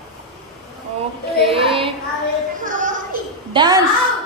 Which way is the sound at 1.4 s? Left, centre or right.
Right.